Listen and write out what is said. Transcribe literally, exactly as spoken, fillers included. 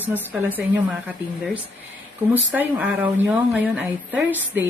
Christmas pala sa inyo mga katinders. Kumusta yung araw nyo? Ngayon ay Thursday.